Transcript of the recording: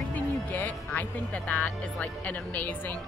Everything you get, I think that that is like an amazing,